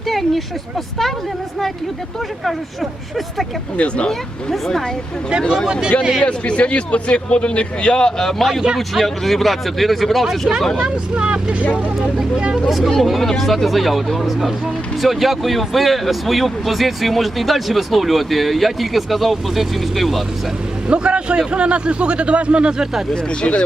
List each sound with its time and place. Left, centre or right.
0.1 s a sound: centre
3.8 s a man's voice: left
6.0 s speech: right
6.2 s a man's voice: left
8.4 s speech: centre
11.1 s a man's voice: right
12.6 s speech: centre
20.8 s a man's voice: right
23.4 s a man's voice: left